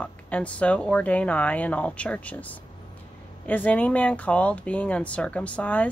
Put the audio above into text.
And so ordain I in all churches. Is any man called being uncircumcised?